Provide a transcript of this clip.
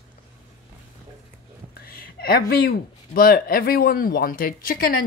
But everyone wanted chicken and